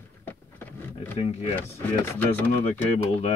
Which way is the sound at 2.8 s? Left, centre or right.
Left.